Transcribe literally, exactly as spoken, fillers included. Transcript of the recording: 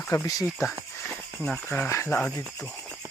Kabisita nakalaag dito.